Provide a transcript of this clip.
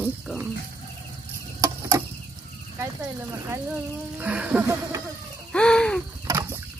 Cái tay là mà cái luôn.